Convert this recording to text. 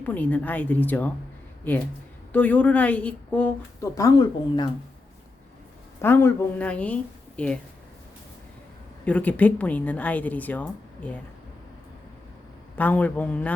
100분이 있는 아이들이죠. 예. 또 요런 아이 있고 또 방울복랑. 방울복랑이 예. 요렇게 100분이 있는 아이들이죠. 예. 방울복랑.